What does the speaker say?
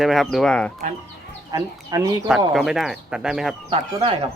ช่ไหมครับ หรือว่า อันนี้ก็ ตัดก็ไม่ได้ ตัดได้ไหมครับ ตัดก็ได้ครับ